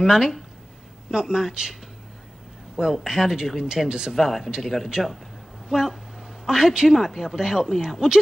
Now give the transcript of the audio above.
Money? Not much. Well, how did you intend to survive until you got a job? Well, I hoped you might be able to help me out. Well, just